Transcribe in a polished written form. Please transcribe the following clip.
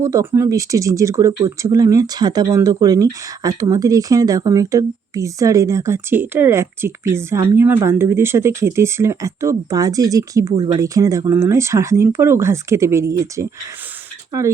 তখনও বৃষ্টি ঝিরঝির করে পড়ছে বলে আমি আর ছাতা বন্ধ করে নিই। আর তোমাদের এখানে দেখো আমি একটা পিৎজা দেখাচ্ছি, এটা র্যাপচিক পিৎজা। আমি আমার বান্ধবীদের সাথে খেতে এসেছিলাম, এত বাজে যে কী বলবো। আর এখানে দেখো না, মনে হয় সারাদিন পর ও ঘাস খেতে বেরিয়েছে। আর।